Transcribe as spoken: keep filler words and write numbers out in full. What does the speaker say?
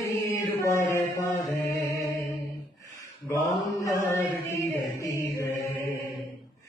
পাৰে পাৰে, গংগাৰ তীৰে তীৰে।